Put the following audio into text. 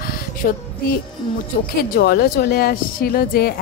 সত্যি চোখে জলও চলে আসছিল যে।